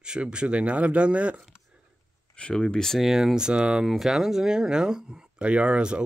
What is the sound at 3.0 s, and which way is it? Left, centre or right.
Speech, centre.